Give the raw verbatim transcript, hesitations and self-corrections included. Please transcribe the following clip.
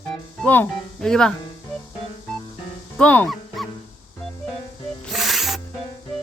꽁, 여기 봐. 꽁.